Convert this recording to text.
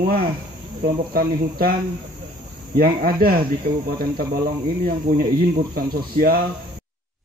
Kelompok tani hutan yang ada di Kabupaten Tabalong ini yang punya izin perhutanan sosial.